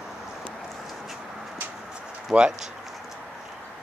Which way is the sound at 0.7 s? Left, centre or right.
Centre.